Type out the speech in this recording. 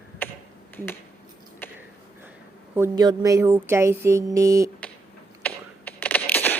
หุ่นยนต์ไม่ถูกใจสิ่งนี้